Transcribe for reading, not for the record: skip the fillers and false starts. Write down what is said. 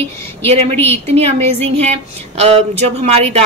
ये रेमेडी इतनी अमेजिंग है। जब हमारी